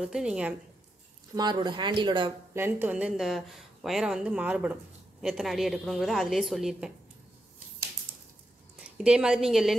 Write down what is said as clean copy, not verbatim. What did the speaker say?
பொறுத்து நீங்கள் மாறுபடும். ஹேண்டிலோட லென்த்து வந்து இந்த உயரம் வந்து மாறுபடும். எத்தனை அடி எடுக்கணுங்கிறத அதிலே சொல்லியிருப்பேன். இதே மாதிரி நீங்கள்.